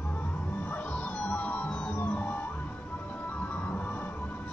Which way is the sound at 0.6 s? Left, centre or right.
Left.